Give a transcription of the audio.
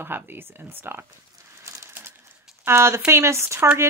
Have these in stock. The famous Target.